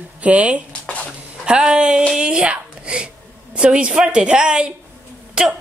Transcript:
Okay. Hi. So he's farted. Hi.